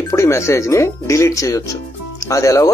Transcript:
ఇప్పుడు ఈ మెసేజ్ని డిలీట్ చేయొచ్చు. అది ఎలాగో.